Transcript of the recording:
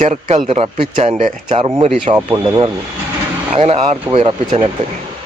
ചെർക്കളത്ത് റപ്പിച്ചാന്റെ ചർമുരി ഷോപ്പുണ്ടെന്ന് പറഞ്ഞു. അങ്ങനെ ആർക്ക് പോയി റപ്പിച്ചാന്റെ അടുത്ത്.